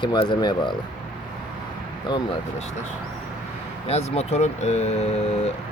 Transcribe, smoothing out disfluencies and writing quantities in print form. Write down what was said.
Malzemeye bağlı. Tamam mı arkadaşlar? Yalnız motorun